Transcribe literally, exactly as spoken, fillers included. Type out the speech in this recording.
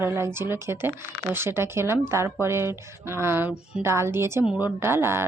লাগছিলো খেতে, তো সেটা খেলাম। তারপরে ডাল দিয়েছে, মুড়োর ডাল আর।